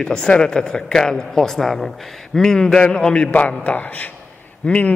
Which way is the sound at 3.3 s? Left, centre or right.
Left.